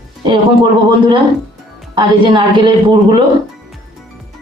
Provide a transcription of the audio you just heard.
এরকম করবো বন্ধুরা। আর এই যে নারকেলের পুরগুলো।